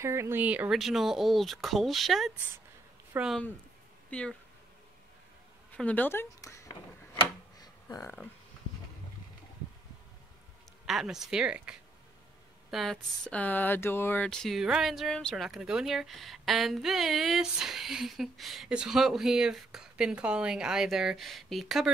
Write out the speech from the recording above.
Apparently original old coal sheds from the building. Atmospheric. That's a door to Ryan's room, so we're not going to go in here. And this is what we have been calling either the cupboard.